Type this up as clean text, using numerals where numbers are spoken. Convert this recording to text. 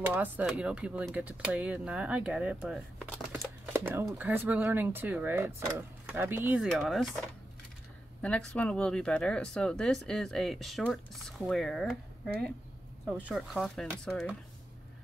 Loss that, you know, people didn't get to play and that. I get it, but, you know, guys were learning too, right? So gotta be easy on us. The next one will be better. So this is a short square, right? Oh, short coffin, sorry.